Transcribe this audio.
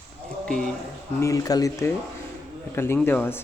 একটি নীল কালিতে একটা লিঙ্ক দেওয়া আছে।